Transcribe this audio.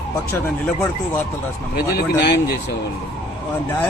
పక్షాన నిలబడుతూ వార్తలు రాసినాము. ప్రజలకు న్యాయం చేసేవాళ్ళు. న్యాయం.